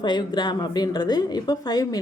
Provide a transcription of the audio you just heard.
5 gram அப்படின்றது இப்போ 5.